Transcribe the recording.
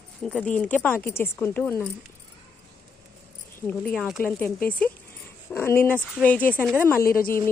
ఇంకా దీనికే పాకిచ్చేసుకుంటూ ఉన్నాను. ఇంకోటి ఈ ఆకులను తెంపేసి నిన్న స్ప్రే చేశాను కదా, మళ్ళీ ఈరోజు ఈవినింగ్.